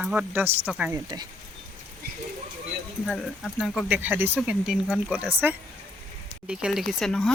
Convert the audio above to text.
চাহত 10 টকা ইয়াতে। ভাল, আপোনালোকক দেখাই দিছোঁ কেণ্টিনখন ক'ত আছে। মেডিকেল দেখিছে নহয়।